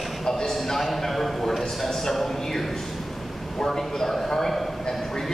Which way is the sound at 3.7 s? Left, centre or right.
Centre.